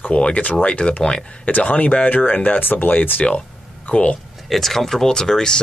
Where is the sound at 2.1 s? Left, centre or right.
Left.